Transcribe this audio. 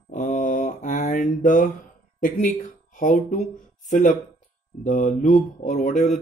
and the technique how to fill up the lube or whatever the